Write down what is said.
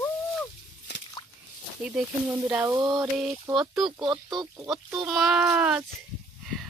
এই দেখেন বন্ধুরা, ওরে কত কত কত মাছ।